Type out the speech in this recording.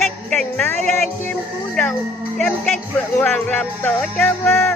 Trách cành mai hai chim cú đậu, em trách phượng hoàng làm tổ cho vơ.